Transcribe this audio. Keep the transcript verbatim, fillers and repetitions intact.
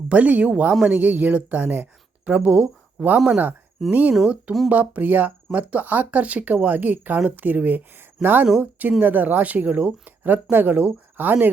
ಬಲಿಯು ವಾಮನಿಗೆ ಹೇಳುತ್ತಾನೆ, ಪ್ರಭು ವಾಮನ, ನೀನು ತುಂಬ ಪ್ರಿಯ ಮತ್ತು ಆಕರ್ಷಕವಾಗಿ ಕಾಣುತ್ತಿರುವೆ. ನಾನು ಚಿನ್ನದ ರಾಶಿಗಳು, ರತ್ನಗಳು, ಆನೆಗಳು.